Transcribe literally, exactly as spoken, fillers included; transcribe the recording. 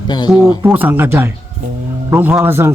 ปู่ปู่สังกัจจาย หลวงพ่อพระสัง